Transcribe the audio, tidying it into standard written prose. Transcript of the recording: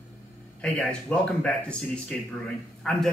Hey guys, welcome back to Cityscape Brewing. I'm